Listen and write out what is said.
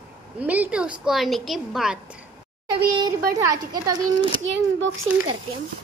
मिलते उसको आने के बाद। अभी ईयरबड्स आ चुके हैं, तो अभी इनकी अनबॉक्सिंग करते हैं हम।